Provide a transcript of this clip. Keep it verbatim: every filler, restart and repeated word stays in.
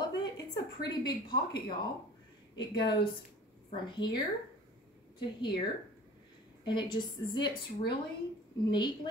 Of it, it's a pretty big pocket, y'all. It goes from here to here, and it just zips really neatly.